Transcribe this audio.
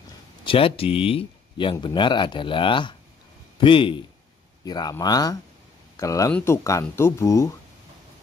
Jadi, yang benar adalah B. Irama, kelentukan tubuh.